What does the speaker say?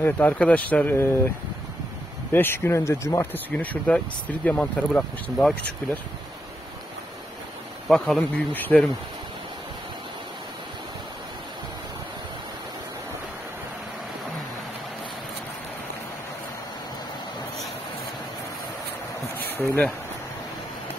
Evet arkadaşlar, 5 gün önce cumartesi günü şurada istiridye mantarı bırakmıştım. Daha küçüktüler. Bakalım büyümüşler mi? Şöyle.